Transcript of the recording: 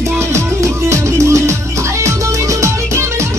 ہر اک رنگ نی۔ ہائے اودوں وی توں بالی۔